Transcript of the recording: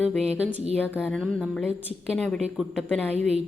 വേഗം ചെയ്യുക, കാരണം നമ്മളെ ചിക്കൻ അവിടെ കുട്ടപ്പനായി വെയിറ്റ്.